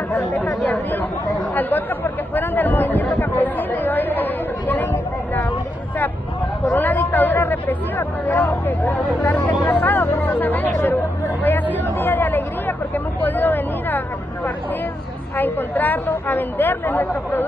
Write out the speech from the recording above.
Protestas de abril al GOTCA porque fueron del movimiento campesino y hoy tienen o sea, por una dictadura represiva tuviéramos que estar desplazados forzosamente, pero hoy ha sido un día de alegría porque hemos podido venir a compartir, a encontrarlo, a venderles nuestros productos.